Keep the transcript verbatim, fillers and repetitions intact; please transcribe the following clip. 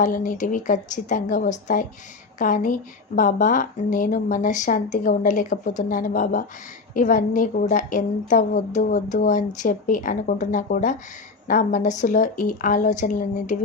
అనేటివి ఖచ్చితంగా వస్తాయి. కానీ బాబా, నేను మనశ్శాంతిగా ఉండలేకపోతున్నాను బాబా. ఇవన్నీ కూడా ఎంత వద్దు వద్దు అని చెప్పి అనుకుంటున్నా కూడా నా మనసులో ఈ ఆలోచనలు అనేటివి.